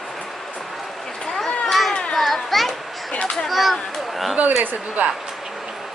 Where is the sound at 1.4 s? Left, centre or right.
Centre.